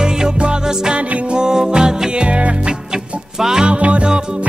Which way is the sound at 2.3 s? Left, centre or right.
Right.